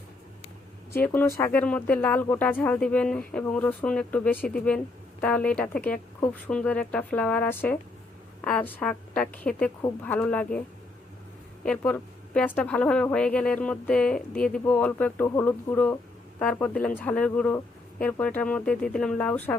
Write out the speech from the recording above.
যে কোনো শাকের মধ্যে লাল গোটা ঝাল দিবেন এবং রসুন একটু বেশি দিবেন, তাহলে এটা থেকে এক খুব সুন্দর একটা ফ্লেভার আসে আর শাকটা খেতে খুব ভালো লাগে। এরপর পেঁয়াজটা ভালোভাবে হয়ে গেলে এর মধ্যে দিয়ে দিব অল্প একটু হলুদ গুঁড়ো, তারপর দিলাম ঝালের গুঁড়ো, এরপর এটার মধ্যে দিয়ে দিলাম লাউ শাক।